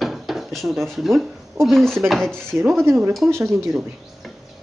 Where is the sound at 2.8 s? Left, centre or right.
Right.